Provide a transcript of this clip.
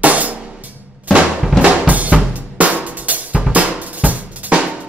(no speech)